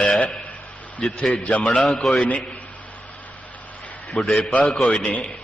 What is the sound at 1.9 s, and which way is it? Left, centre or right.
Speech, centre.